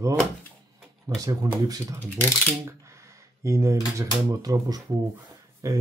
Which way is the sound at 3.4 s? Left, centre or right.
Right.